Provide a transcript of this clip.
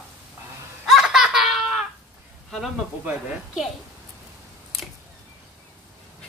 하나만 뽑아야 돼. 오케이.